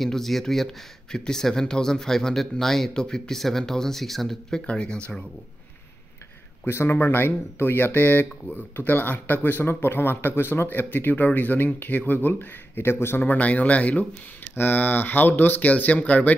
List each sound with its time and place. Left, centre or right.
0.0 s speech: centre
4.6 s speech: centre
6.7 s speech: left
13.2 s speech: left
14.5 s speech: left
15.7 s speech: left